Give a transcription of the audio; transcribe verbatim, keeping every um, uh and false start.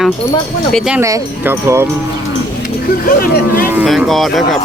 เป็นจังได ครับผม แทงกอนนะครับ